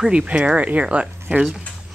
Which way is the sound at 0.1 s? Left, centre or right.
Right.